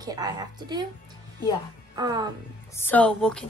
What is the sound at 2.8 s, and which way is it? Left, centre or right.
Speech, centre.